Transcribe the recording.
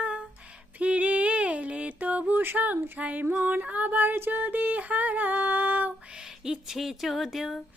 ফিরে এলে তবু সংশয় মন আবার যদি হারাও, ইচ্ছে যদি।